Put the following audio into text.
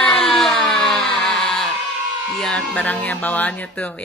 Lihat barangnya, bawaannya tuh.